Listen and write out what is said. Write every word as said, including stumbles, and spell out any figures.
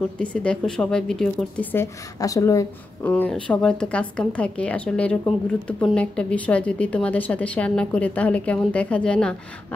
করতেছি, দেখো সবাই ভিডিও করতেছে। আসলে সবার তো কাজ কাম থাকে, আসলে এরকম গুরুত্বপূর্ণ একটা বিষয় যদি তোমাদের সাথে শেয়ার না করে তাহলে কেমন দেখা যায় না।